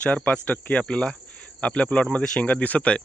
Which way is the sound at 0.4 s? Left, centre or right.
Centre.